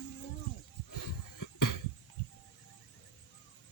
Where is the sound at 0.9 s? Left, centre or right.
Left.